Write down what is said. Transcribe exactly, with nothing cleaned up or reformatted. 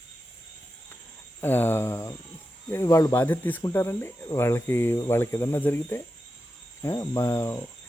వాళ్ళు బాధ్యత తీసుకుంటారండి. వాళ్ళకి వాళ్ళకి ఏదన్నా జరిగితే మా.